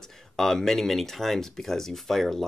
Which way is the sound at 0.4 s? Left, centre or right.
Centre.